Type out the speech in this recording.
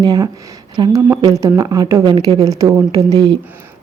రంగమ్మ వెళ్తున్న ఆటో వెనకే వెళ్తూ ఉంటుంది.